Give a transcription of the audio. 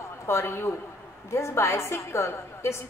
for you. This bicycle is.